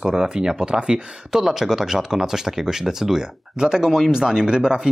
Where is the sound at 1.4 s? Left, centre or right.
Centre.